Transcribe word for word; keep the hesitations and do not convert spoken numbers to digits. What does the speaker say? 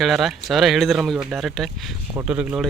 ಹೇಳ್ಯಾರ. ಸರ್ ಹೇಳಿದ್ರು ನಮಗೆ ಇವತ್ತು ಡೈರೆಕ್ಟ್ ಕೊಟ್ಟೂರಿಗೆ ಲೋಡ್.